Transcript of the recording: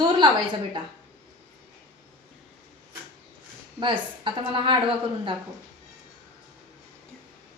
जोर लावायचा बेटा. बस, आता मला हा आडवा करून दाखव.